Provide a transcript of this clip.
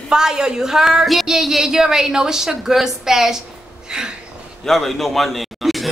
Fire, you heard? Yeah, you already know it's your girl Spash. Y'all already know my name.